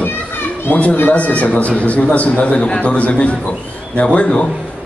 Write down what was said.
Muchas gracias a la Asociación Nacional de Locutores de México. Mi abuelo,